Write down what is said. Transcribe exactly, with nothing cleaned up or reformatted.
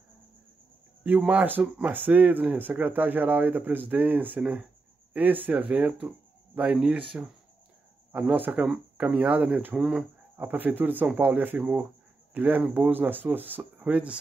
E o Márcio Macedo, né, secretário-geral aí da presidência, né? Esse evento dá início à nossa caminhada, né, rumo à Prefeitura de São Paulo, e afirmou Guilherme Boulos nas suas redes.